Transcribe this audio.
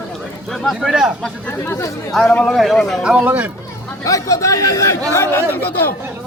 আর আমার লগে, আমার লগে। কত?